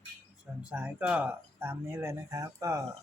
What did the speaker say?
ส่วนสายก็ตามนี้เลยนะครับ ก็